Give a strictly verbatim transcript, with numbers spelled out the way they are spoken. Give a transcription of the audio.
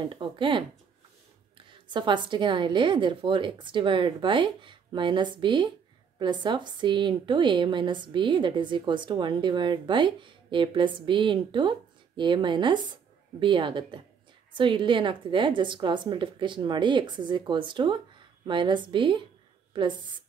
Okay, so ಫಸ್ಟಿಗೆ ನಾನಿಲ್ಲಿ therefore x divide by minus b plus of c into a minus b, that is equals to one divide by a plus b into a minus b ಆಗುತ್ತೆ. So ಇಲ್ಲಿ ಏನಾಗ್ತಿದೆ? Just cross multiplication ಮಾಡಿ. X is equals to minus b plus.